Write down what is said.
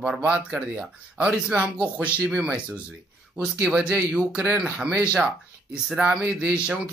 बर्बाद कर दिया और इसमें हमको खुशी भी महसूस हुई। उसकी वजह यूक्रेन हमेशा इस्लामी देशों।